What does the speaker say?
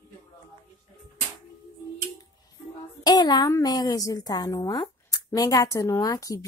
E la, men rezilta nou an. Men gato nou an ki.